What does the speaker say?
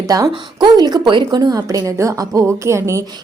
தான் கோவிலுக்கு போயிருக்கணும் அப்படின்னது. அப்போ ஓகே அண்ணி,